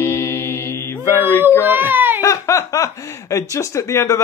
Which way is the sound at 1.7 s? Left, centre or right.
Right.